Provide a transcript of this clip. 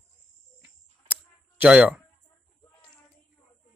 ଚୟ।